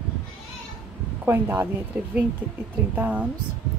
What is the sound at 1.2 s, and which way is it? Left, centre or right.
Speech, right.